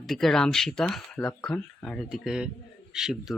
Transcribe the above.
এদিকে রাম সীতা লক্ষ্মণ, আর এদিকে শিব।